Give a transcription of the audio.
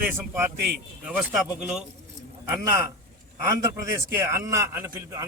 Telugu Desam party వ్యవస్థాపకులు అన్న, ఆంధ్రప్రదేశ్కే అన్న అని.